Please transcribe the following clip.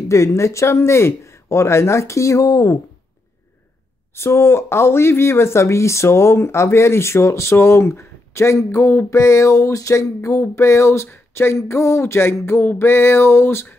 Doon the chimney or in a keyhole. So I'll leave you with a wee song, a very short song. Jingle bells, jingle bells, jingle, jingle bells.